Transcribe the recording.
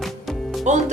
On.